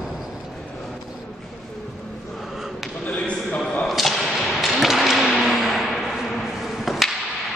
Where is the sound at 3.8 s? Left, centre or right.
Centre.